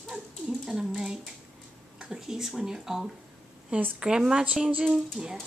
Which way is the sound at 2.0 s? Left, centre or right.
Centre.